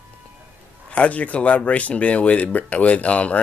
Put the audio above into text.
How's your collaboration been with